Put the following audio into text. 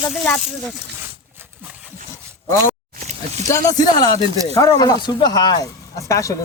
টানা সিরা হালা দিনতে। খারো বলা। ছোট হাই আজকে আসলে।